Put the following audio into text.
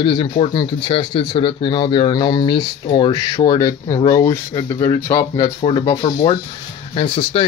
It is important to test it so that we know there are no missed or shorted rows at the very top. That's for the bufferboard. And sustain.